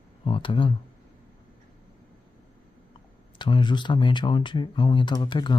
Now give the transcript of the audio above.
Ó, tá vendo? Então é justamente onde a unha tava pegando.